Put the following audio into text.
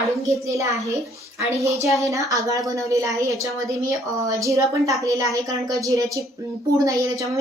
काढून घेतलेला आहे आणि हे जे आहे ना आगाळ बनवलेलं आहे, याच्यामध्ये मी जिरा पण टाकलेला आहे, कारण का जिऱ्याची पूड नाही आहे त्याच्यामुळे.